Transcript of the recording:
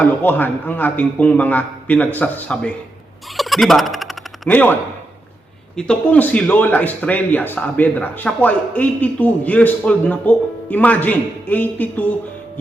Kalokohan ang ating pong mga pinagsasabi. Di ba? Ngayon, ito pong si Lola Estrella Saavedra, siya po ay 82 years old na po. Imagine, 82